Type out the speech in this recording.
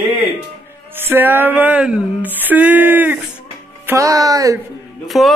8 7 6 5 4।